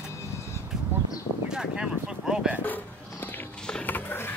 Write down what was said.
We got camera foot roll back.